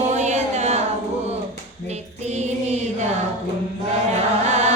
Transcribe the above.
పోయెదవు నెత్తి మీద కుందరా.